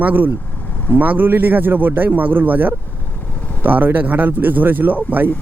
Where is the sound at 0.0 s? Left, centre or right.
Right.